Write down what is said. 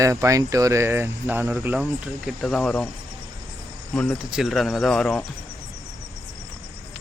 Point ஒரு 400 kilometre கிட்ட தான் வரும். 300 சில்லற அந்த மாதிரி தான் வரும்.